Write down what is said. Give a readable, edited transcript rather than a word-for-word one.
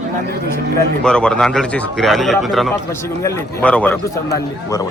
नांदेड शेतकरी आले. बरोबर, नांदेडचे शेतकरी आलेले आहेत मित्रांनो. पाच म्हशी घेऊन गेले ते. परत दुसऱ्यांदा आणले. बरोबर.